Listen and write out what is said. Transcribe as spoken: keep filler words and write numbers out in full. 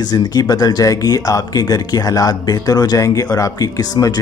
ज़िंदगी बदल जाएगी, आपके घर के हालात बेहतर हो जाएंगे और आपकी किस्मत जो।